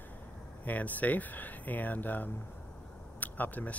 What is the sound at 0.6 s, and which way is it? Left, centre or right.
Speech, left.